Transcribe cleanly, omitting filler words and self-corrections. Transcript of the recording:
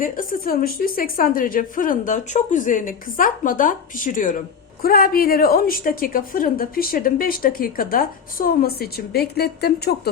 Isıtılmış 180 derece fırında çok üzerini kızartmadan pişiriyorum. Kurabiyeleri 13 dakika fırında pişirdim. 5 dakikada soğuması için beklettim. Çok da